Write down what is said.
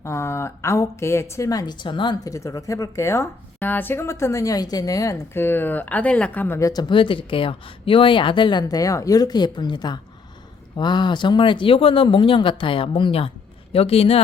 9개에 72,000원 드리도록 해볼게요. 자, 지금부터는요, 이제는 그 아델라 한번 몇 점 보여드릴게요. 요 아이 아델라인데요. 이렇게 예쁩니다. 와, 정말 요거는 목련 같아요. 목련. 여기는.